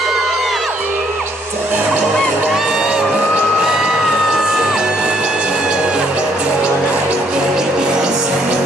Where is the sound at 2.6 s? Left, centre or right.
Centre.